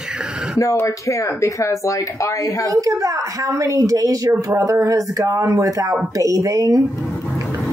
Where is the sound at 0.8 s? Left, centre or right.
Left.